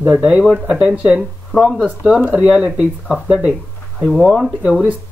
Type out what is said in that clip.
That divert attention from the stern realities of the day. I want every